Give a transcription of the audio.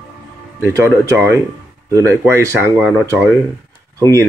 Để cho đỡ chói. Từ nãy quay sáng qua nó chói không nhìn.